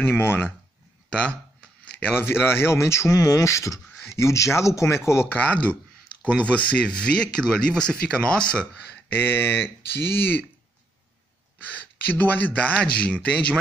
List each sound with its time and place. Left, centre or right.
0.2 s speech: left
2.2 s speech: left
5.3 s speech: centre
9.1 s speech: left
11.7 s speech: centre